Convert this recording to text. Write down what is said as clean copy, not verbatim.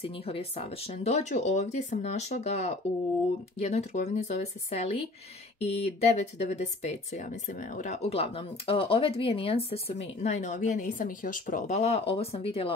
Njihov je savršen. Dođu ovdje, sam našla ga u jednoj trgovini, zove se Sally i 9,95 su, ja mislim, eura. Uglavnom, ove dvije nijanse su mi najnovije, nisam ih još probala. Ovo sam vidjela.